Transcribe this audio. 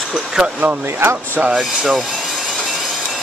Quit cutting on the outside, so.